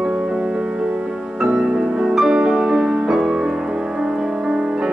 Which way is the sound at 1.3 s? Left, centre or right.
Centre.